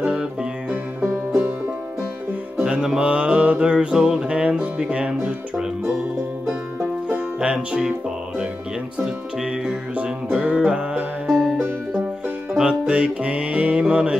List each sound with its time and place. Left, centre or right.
0.0 s music: centre
2.5 s music: centre
7.3 s speech: centre
8.9 s music: centre
11.3 s music: centre
12.6 s music: centre